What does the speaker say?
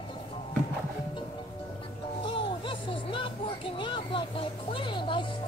Oh, this is not working out like I planned. I